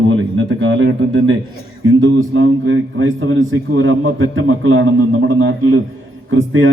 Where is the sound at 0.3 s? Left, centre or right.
Right.